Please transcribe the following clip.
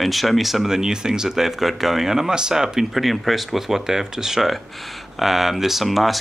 And show me some of the new things that they've got going. And I must say, I've been pretty impressed with what they have to show. There's some nice